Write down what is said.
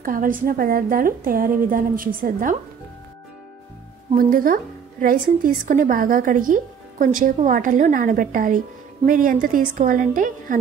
కావలసిన పదార్థాలు, తయారీ విధానం చూసేద్దాం. ముందుగా రైస్ని తీసుకుని బాగా కడిగి కొంచెంసేపు వాటర్లో నానబెట్టాలి. మీరు ఎంత తీసుకోవాలంటే